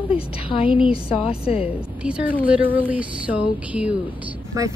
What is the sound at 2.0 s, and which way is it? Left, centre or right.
Speech, centre.